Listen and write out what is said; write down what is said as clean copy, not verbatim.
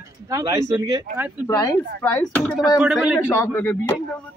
Price सुन के, price सुन के तो भाई हम सही में शॉक हो गए। BMW।